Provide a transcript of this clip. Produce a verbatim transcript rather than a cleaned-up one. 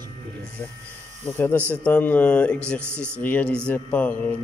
Donc هذا c'est un exercice réalisé par.